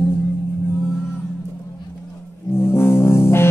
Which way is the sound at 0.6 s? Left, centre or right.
Left.